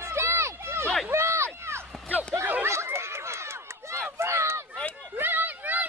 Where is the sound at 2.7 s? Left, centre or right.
Right.